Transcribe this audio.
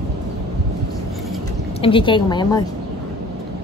Em chơi chay còn mẹ em ơi.